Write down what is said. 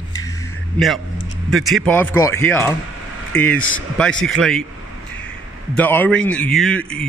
Now, the tip I've got here is basically the O-ring you